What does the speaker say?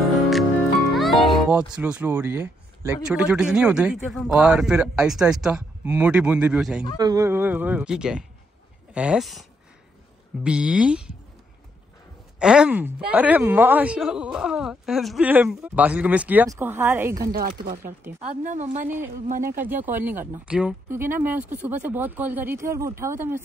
बहुत slow slow हो रही है, लाइक छोटे छोटे से नहीं होते, और फिर आहिस्ता आहिस्ता मोटी बूंदें भी हो जाएंगी। ठीक है, SBM, अरे माशाल्लाह SBM। Basil को मिस किया? उसको हर एक घंटे बाद कॉल करती हूँ। अब ना मम्मा ने मना कर दिया कॉल नहीं करना। क्यों? क्योंकि ना मैं उसको सुबह से बहुत कॉल कर रही थी और वो उठा हुआ था, मैं।